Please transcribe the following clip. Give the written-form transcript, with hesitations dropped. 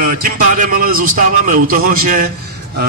Tím pádem ale zůstáváme u toho, že